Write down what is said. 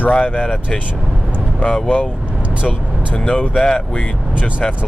Drive adaptation? Well, to know that, we just have to